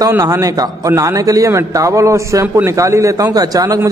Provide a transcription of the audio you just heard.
हूँ नहाने का, और नहाने के लिए मैं टॉवल और शैम्पू निकाल ही लेता हूँ कि अचानक मुझे।